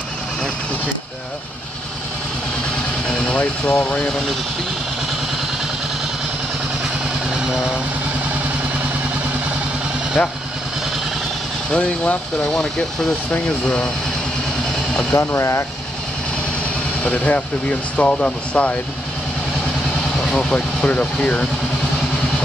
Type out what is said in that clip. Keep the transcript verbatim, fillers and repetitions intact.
Extricate that. And the lights are all ran under the seat. And uh, yeah. The only thing left that I want to get for this thing is a, a gun rack, but it'd have to be installed on the side. I don't know if I can put it up here.